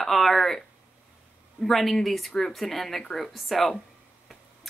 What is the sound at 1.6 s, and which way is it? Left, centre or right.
Speech, centre.